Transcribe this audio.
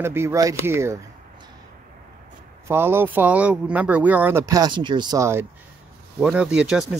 Going to be right here. Follow, follow. Remember, we are on the passenger side. One of the adjustment